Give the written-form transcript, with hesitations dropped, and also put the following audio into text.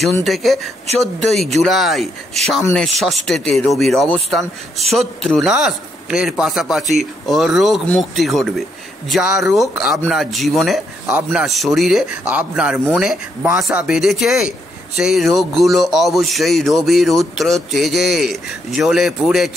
June থেকে 14ই জুলাই সামনে ষষ্ঠেতে রবির অবস্থান, শত্রুনাশ, এর পাশাপাশি রোগ মুক্তি ঘটবে। যা রোগ আপনার জীবনে, আপনার শরীরে, আপনার মনে বাসা বেঁধেছে, সেই রোগগুলো অবশ্যই রবির উত্তর তেজে জ্বলে পুড়ে।